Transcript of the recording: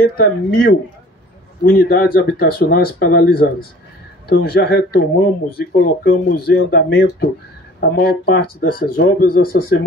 Mil unidades habitacionais paralisadas. Então já retomamos e colocamos em andamento a maior parte dessas obras. Essa semana.